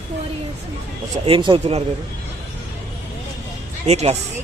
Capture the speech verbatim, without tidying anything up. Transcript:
Four years. అచ్చా, ఏం చదువుతున్నారు మీరు? ఏ క్లాస్?